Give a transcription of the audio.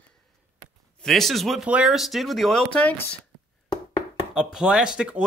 This is what Polaris did with the oil tanks? A plastic oil.